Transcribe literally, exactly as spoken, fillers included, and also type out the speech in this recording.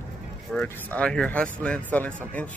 We're just out here hustling, selling some insurance.